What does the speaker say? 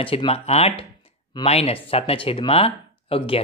છેદમાં 8 માઇનસ 7ના છેદમાં 11.